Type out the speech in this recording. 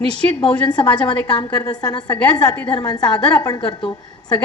निश्चित बहुजन समाजामध्ये काम करत असताना सगळ्याच जाती धर्मांचा आदर आपण करतो. सगळ्या.